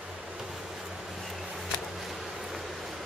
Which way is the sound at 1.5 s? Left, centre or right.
Centre.